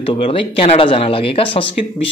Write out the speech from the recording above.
गर्दै क्यानाडा जान लागेका संस्कृत।